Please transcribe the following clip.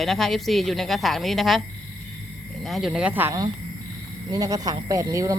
นะคะ FC อยู่ในกระถางนี้นะคะ นี่นะอยู่ในกระถาง นี่นะกระถาง8 นิ้วนะ